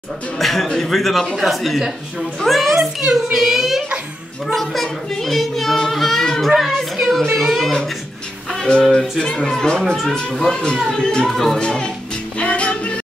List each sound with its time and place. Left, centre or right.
0.4 s a child's voice: centre
3.0 s a child's voice: centre
3.3 s a child's voice: centre
6.8 s a sound: centre
7.3 s a child's voice: centre
8.5 s speech: centre
12.4 s music: left